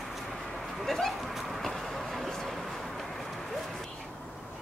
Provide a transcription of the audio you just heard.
This way.